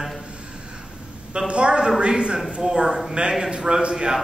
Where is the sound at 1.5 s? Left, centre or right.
Right.